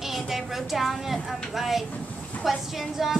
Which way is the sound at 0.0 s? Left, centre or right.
Centre.